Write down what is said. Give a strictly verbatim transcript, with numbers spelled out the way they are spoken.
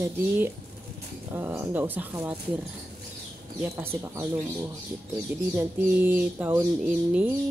Jadi nggak uh, usah khawatir, dia pasti bakal numbuh gitu. Jadi nanti tahun ini.